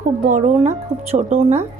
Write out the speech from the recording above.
খুব বড়ও না, খুব ছোটও না।